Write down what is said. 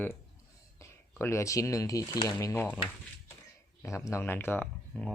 ก็เหลือชิ้นหนึ่งที่ยังไม่งอกเนาะ นะครับนอกนั้นก็งอก